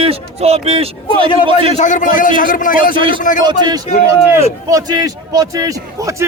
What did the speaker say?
24, 25, 25, 25, 25, 25, 25।